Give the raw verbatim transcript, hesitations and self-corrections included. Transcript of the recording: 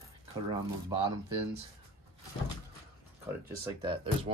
Cut around those bottom fins. Cut it just like that. There's one.